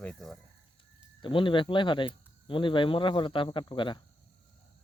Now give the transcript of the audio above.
পাইতে পারে। তো মনির ভাই ফুলাই পারে, মনির ভাই মরার পরে তারপর কাটবো কারা?